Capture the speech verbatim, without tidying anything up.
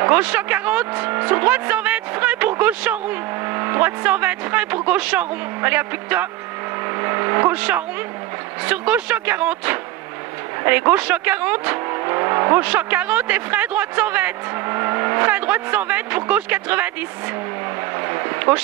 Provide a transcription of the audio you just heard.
Gauche cent quarante, sur droite cent vingt, frein pour gauche cent rond. Droite cent vingt, frein pour gauche cent rond. Allez, applique-toi. Gauche cent rond, sur gauche cent quarante. Allez, gauche cent quarante. Gauche cent quarante et frein droite cent vingt. Frein droite cent vingt pour gauche quatre-vingt-dix. Gauche.